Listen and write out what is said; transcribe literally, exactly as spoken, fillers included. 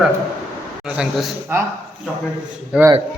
सांगतोस? हा, चॉकलेट. हे बघ.